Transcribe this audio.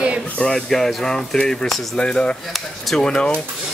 Alright guys, round 3 versus Layla, 2-0.